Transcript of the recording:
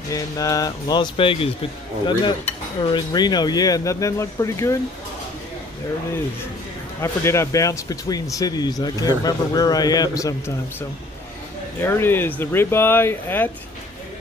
In Las Vegas, but doesn't Reno. Or in Reno, yeah. And doesn't that look pretty good? There it is. I forget I bounce between cities. I can't remember where I am sometimes. So there it is, the ribeye at